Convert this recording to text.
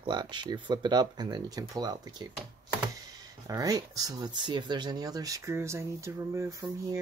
Latch. You flip it up and then you can pull out the cable. Alright, so let's see if there's any other screws I need to remove from here.